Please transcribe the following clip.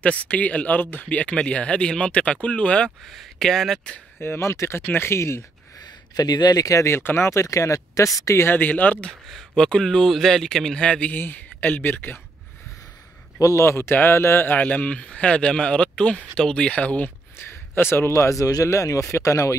تسقي الأرض بأكملها. هذه المنطقة كلها كانت منطقة نخيل، فلذلك هذه القناطر كانت تسقي هذه الأرض، وكل ذلك من هذه البركة. والله تعالى أعلم. هذا ما أردت توضيحه. أسأل الله عز وجل أن يوفقنا.